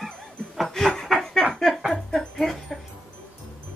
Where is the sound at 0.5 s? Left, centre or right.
Centre.